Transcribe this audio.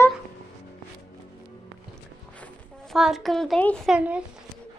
Farkındaysanız.